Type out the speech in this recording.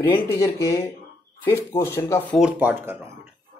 Brain teaser के fifth question का fourth part कर रहा हूँ बेटा।